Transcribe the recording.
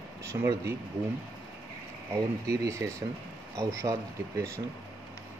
समृद्धि boom, अवनति recession, अवसाद depression.